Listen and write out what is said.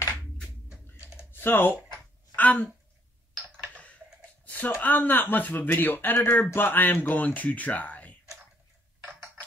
So I'm not much of a video editor, but I am going to try.